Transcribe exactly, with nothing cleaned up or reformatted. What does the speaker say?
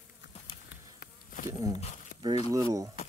Getting very little.